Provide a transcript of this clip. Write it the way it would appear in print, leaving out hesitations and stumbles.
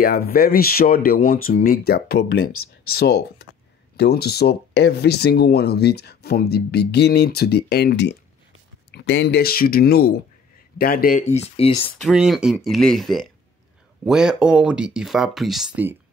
They are very sure they want to make their problems solved. They want to solve every single one of it from the beginning to the ending. Then they should know that there is a stream in Ileife where all the Ifa priests stay.